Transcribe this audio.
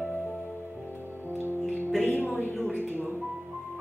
Il primo e l'ultimo.